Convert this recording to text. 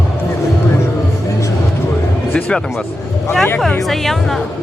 Зі святом вас! Дякую, взаємно.